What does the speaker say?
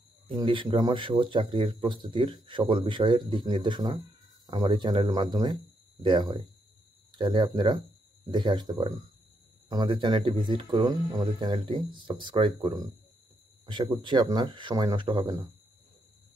English grammar সহ চাকরির প্রস্তুতির সকল বিষয়ের দিক নির্দেশনা আমার এই চ্যানেলের মাধ্যমে দেয়া হয়। চাইলে আপনারা দেখে আসতে পারেন। আমাদের চ্যানেলটি ভিজিট করুন, আমাদের চ্যানেলটি সাবস্ক্রাইব করুন। আশা করছি আপনার সময় নষ্ট হবে না।